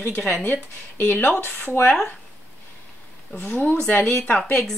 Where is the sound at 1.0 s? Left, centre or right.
Left.